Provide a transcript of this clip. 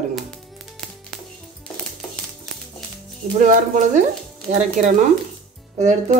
இப்படி வரும் பொழுது இறக்கிறணும். இதை எடுத்து.